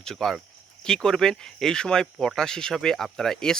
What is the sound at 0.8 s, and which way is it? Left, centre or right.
Speech, centre.